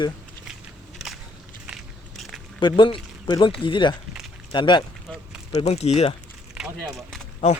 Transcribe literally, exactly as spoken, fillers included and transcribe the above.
เปิดเบิ้งเปิดเบิ้งกี่ที่เดียว จานแบงค์ เปิดเบิ้งกี่ที่เดียว เอาแท้บ่ เอา